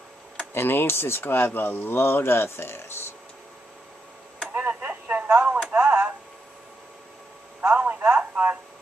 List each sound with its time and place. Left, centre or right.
0.6 s speech: left
4.6 s a sound: right
5.7 s tick: right
7.6 s telephone: right